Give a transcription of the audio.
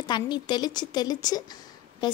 தண்ணி தெளித்து தெளித்து.